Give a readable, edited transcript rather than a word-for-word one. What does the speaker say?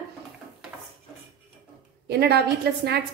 என்னடா வீட்டில் ஸ்நாக்ஸ்.